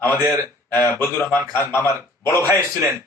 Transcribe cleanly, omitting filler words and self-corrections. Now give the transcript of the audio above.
আমাদের বজলুর রহমান খান মামার বড় ভাই এসেছিলেন।